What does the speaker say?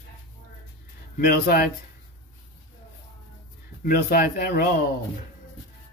Middle sides. Middle sides and roll.